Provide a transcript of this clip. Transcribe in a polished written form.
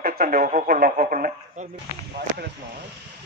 పంపించండి ఒక్కొక్కళ్ళని ఒక్కొక్కళ్ళని.